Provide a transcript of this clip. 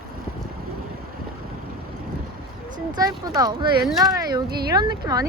진짜 예쁘다. 근데 옛날에 여기 이런 느낌 아니?